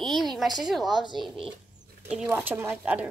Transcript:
Evie, my sister loves Evie. If you watch them like other.